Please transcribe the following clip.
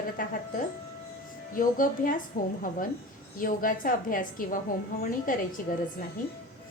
करत आहात तर? योगाभ्यास, होम हवन. योगाचा अभ्यास किंवा होम हवनही करायची गरज नाही.